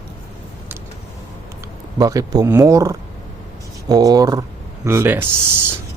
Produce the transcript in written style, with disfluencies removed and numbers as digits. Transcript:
Bakit po more or less?